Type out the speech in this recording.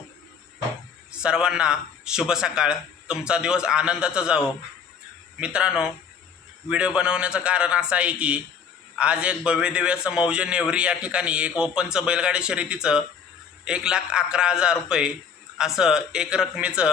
सर्वांना शुभ सकाळ. तुमचा दिवस आनंदाचा जावो. मित्रांनो, व्हिडिओ बनवण्याचं कारण असं आहे की आज एक भव्यदिव्य असं मौजे नेवरी या ठिकाणी एक ओपनचं बैलगाडी शर्यतीचं 1,11,000 रुपये असं एक रकमेचं.